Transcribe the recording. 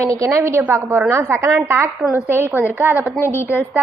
இன்றைக்கி என்ன வீடியோ பார்க்க போகிறோம்னா, second hand tractor ஒன்று சேலுக்கு வந்திருக்கு. அதை பற்றின டீட்டெயில்ஸ் தான்.